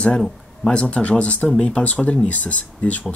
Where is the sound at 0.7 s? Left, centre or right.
Centre.